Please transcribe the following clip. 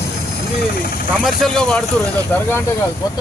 ఇది కమర్షియల్గా వాడుతున్నారు, ఏదో దర్గా అంటే కాదు. కొత్త.